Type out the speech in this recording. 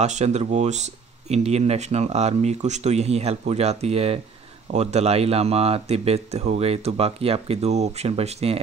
Chandra Bose, Indian National Army, कुछ तो यहीं हेल्प हो जाती है, और दलाई लामा तिब्बत हो गए। तो बाकी आपके दो ऑप्शन बचते हैं।